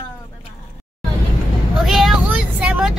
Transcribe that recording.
Bye bye. Okay,အခုစမ။